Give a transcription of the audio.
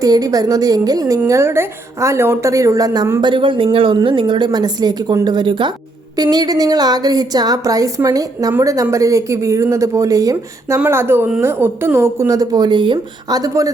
തേടി വരുന്നത് എങ്കിൽ നിങ്ങളുടെ ആ ലോട്ടറിയിലുള്ള നമ്പറുകൾ നിങ്ങളൊന്ന് നിങ്ങളുടെ മനസ്സിലേക്ക് കൊണ്ടുവരിക. പിന്നീട് നിങ്ങൾ ആഗ്രഹിച്ച ആ പ്രൈസ് മണി നമ്മുടെ നമ്പറിലേക്ക് വീഴുന്നത് പോലെയും നമ്മൾ അത് ഒന്ന് ഒത്തു നോക്കുന്നത് പോലെയും അതുപോലെ.